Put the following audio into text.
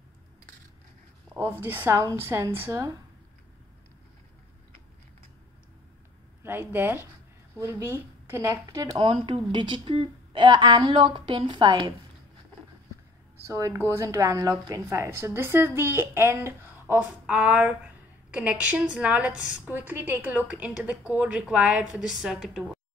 of the sound sensor right there will be connected onto digital analog pin 5. So it goes into analog pin 5. So this is the end of our connections. Now let's quickly take a look into the code required for this circuit to work.